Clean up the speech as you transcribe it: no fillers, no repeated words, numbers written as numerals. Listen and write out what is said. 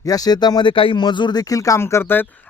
या शेतामध्ये काही मजूर देखील काम करतायत.